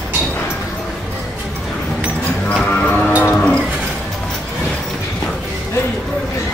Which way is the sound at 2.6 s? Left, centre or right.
Left.